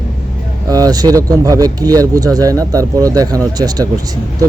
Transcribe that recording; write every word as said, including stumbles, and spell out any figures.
সেরকমভাবে ক্লিয়ার বোঝা যায় না, তারপরও দেখানোর চেষ্টা করছি। তো।